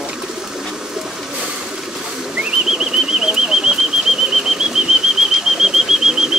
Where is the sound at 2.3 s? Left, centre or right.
Centre.